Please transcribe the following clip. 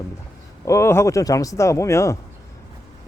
겁니다. 하고 좀 잘못 쓰다가 보면.